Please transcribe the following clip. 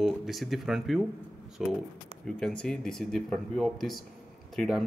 This is the front view. So you can see this is the front view of this three-dimensional.